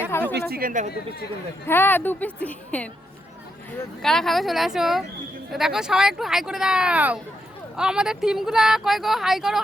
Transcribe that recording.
দু piece chicken দেখো, দু পিস চিকেন দেখো। হ্যাঁ, দু পিস চিকেন। কারা খাবে চলে আসো। তো দেখো, সবাই একটু হাই করে দাও। ও, আমাদের টিমগুলা কয় গো, হাই করো।